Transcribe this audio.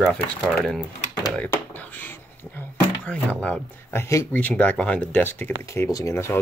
Graphics card and that I, oh, crying out loud. I hate reaching back behind the desk to get the cables again. That's why I